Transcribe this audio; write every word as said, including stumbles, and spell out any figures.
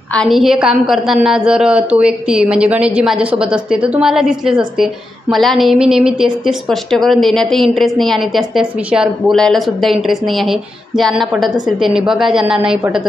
आणि हे काम करताना जर तो व्यक्ती म्हणजे गणेशजी माझ्यासोबत असते तर तुम्हाला दिसलेच असते. मला नेहमी नेहमी तेच ते स्पष्ट करून देण्यातही इंटरेस्ट नाही आणि त्याच त्याच विषयावर बोलायलासुद्धा इंटरेस्ट नाही आहे. ज्यांना पटत असेल त्यांनी बघा, ज्यांना नाही पटत.